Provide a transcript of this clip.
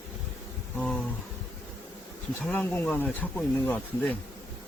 지금 산란 공간을 찾고 있는 것 같은데.